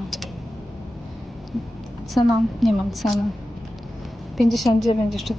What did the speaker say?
Cena? Nie mam ceny. 59 jeszcze.